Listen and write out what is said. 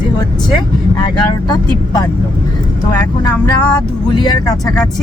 হচ্ছে 11:53। তো এখন আমরা ধুবুলিয়ার কাছাকাছি।